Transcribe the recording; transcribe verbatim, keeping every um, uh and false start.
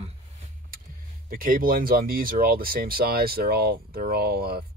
The cable ends on these are all the same size. They're all, they're all, uh,